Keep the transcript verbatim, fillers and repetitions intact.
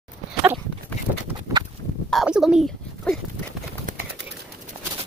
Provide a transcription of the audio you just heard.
Okay. Uh, why so lonely?